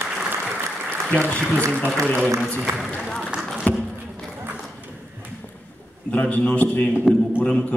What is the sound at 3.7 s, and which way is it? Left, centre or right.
Speech, left.